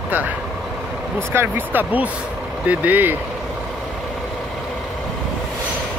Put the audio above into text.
Buscar Vistabus DD.